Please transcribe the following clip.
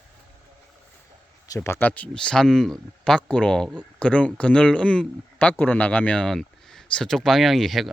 저 바깥 산 밖으로 그늘 밖으로 나가면 서쪽 방향이.